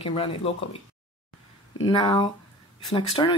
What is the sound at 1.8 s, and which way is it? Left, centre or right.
Speech, centre.